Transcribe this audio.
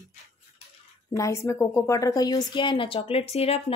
ना इसमें cocoa powder का यूज़ किया है, ना चॉकलेट सिरप, ना।